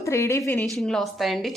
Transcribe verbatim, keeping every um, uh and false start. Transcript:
Three D ఫినిషింగ్లో వస్తాయండి.